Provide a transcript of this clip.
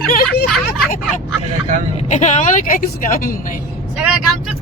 सगळं काम आहे. आम्हाला काहीच काम नाही. सगळं काम तूच.